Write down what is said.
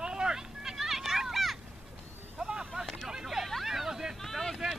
Forward. Come on, Go, go. Stella's in. Stella's in.